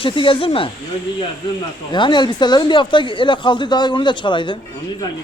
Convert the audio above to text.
Poşeti gezdirme. Yok, gezdim ben. E hani elbiselerin bir hafta ele kaldı, daha onu da çıkaraydın. Onu da.